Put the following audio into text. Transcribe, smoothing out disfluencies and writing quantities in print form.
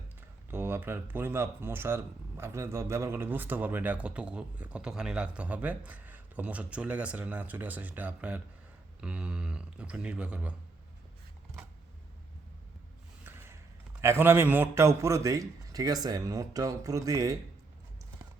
তো আপনার পরিমাপ মশার আপনি তো ব্যবহার করলে বুঝতে পারবেন এটা কতখানি রাখতে হবে। তো মশা চলে গেছে না চলে গেছে সেটা আপনার উপর নির্ভর করবে। এখন আমি মোটটা উপরে দেই, ঠিক আছে? মোটটা উপরে দিয়ে।